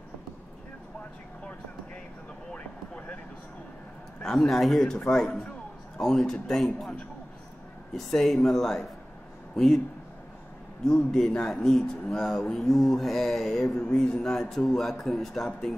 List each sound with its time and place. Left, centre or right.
2.5 s a sound: centre
4.2 s speech: centre
10.8 s speech: centre